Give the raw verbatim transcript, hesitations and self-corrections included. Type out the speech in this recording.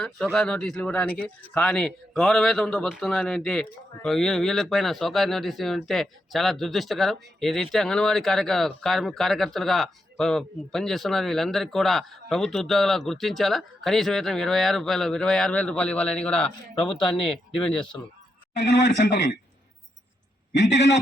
Show cause నోటీసులు ఇవ్వడానికి. కానీ గౌరవవేతనంతో బతుకుతున్నారంటే వీళ్ళపైన షోకాజ్ నోటీసులు ఉంటే చాలా దురదృష్టకరం. ఏదైతే అంగన్వాడీ కార్యక కార్మిక కార్యకర్తలుగా ప- పనిచేస్తున్నారు, వీళ్ళందరికీ కూడా ప్రభుత్వ ఉద్యోగాలు గుర్తించాలా. కనీస వేతనం ఇరవై ఆరు రూపాయలు ఇరవై ఆరు వేల రూపాయలు ఇవ్వాలని కూడా ప్రభుత్వాన్ని డిమాండ్ చేస్తున్నాం. అంగన్వాడీ సెంటర్లు ఇంటికన్నా.